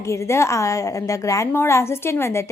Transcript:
அந்த கிராண்ட்மாவோட அசிஸ்டன்ட் வந்துட்டு.